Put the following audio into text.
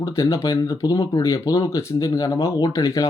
கொடுத்து என்ன பயன் என்று பொதுமக்களுடைய பொதுநோக்க சிந்தனை காரணமாக ஓட்டளிக்கலாம்.